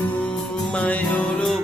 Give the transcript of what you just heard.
Мою любовь.